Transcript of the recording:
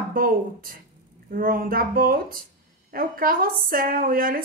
Roundabout é o carrossel. E olha.